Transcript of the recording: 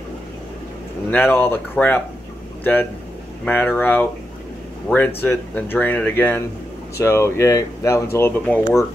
Net all the crap, dead matter out, rinse it, then drain it again. So yeah, that one's a little bit more work.